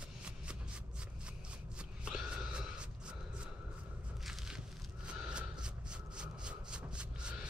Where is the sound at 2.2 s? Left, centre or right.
Right.